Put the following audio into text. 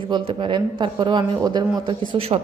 বলতে পারেন, তারপরেও আমি ওদের মতো কিছু।